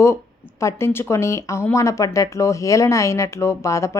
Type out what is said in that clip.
పట్టించుకొని అవమానపడ్డట్లు, హేళన అయినట్లు బాధప.